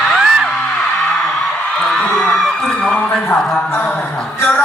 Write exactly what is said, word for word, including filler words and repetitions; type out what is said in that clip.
พูดถึงน้องๆแฟนคลับครับน้องๆแฟนคลับ เดี๋ยว